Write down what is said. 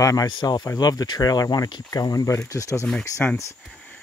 By myself. I love the trail. I want to keep going, but it just doesn't make sense.